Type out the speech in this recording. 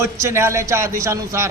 उच्च न्यायालयाच्या आदेशानुसार.